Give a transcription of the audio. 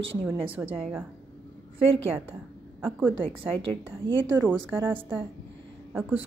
कुछ न्यूनेस हो जाएगा। फिर क्या था, अक्कू तो एक्साइटेड था, ये तो रोज़ का रास्ता है। अक्कू।